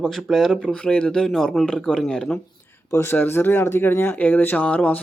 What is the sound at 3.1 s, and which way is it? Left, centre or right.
Speech, left.